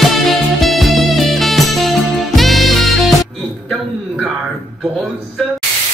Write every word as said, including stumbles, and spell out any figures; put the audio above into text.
Então Garbosa.